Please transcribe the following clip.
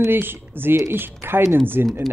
Sehe ich keinen Sinn in